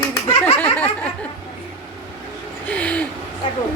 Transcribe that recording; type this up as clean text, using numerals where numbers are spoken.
দেখো।